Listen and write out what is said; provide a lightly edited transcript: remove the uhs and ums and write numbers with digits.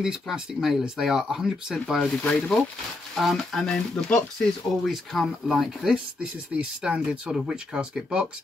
These plastic mailers, they are 100% biodegradable. And then the boxes always come like this. This is the standard sort of Witch Casket box.